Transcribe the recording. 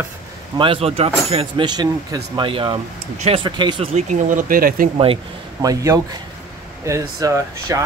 Might as well drop the transmission because my transfer case was leaking a little bit. I think my yoke is shot.